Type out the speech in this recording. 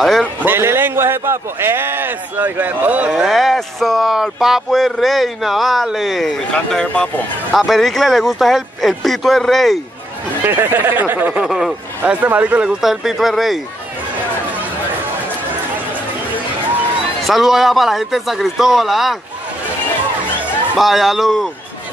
A ver, dele lengua a ese papo. Eso, hijo de puta. Eso, el papo es reina, vale. Me encanta ese papo. A Pericle le gusta el pito de rey. A este marico le gusta el pito de rey. Saludos allá para la gente de San Cristóbal, ¿ah? Vaya, Lu.